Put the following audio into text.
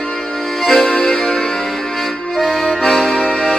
(no speech)